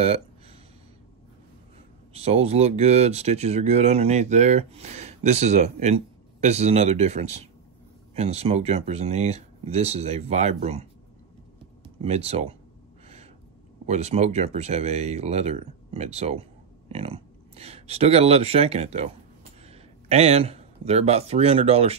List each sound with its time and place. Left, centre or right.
0.0 s a sound: centre
2.1 s speech: centre
13.8 s speech: centre